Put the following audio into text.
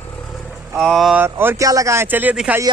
और क्या लगाए, चलिए दिखाइए।